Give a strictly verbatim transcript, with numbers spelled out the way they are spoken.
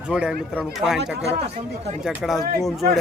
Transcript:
जोड्या आहे मित्रांनो. पहा यांच्याकडं यांच्याकडं आज दोन जोड्या.